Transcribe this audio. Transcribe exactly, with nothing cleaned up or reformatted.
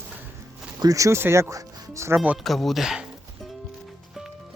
Включуся, як сработка буде.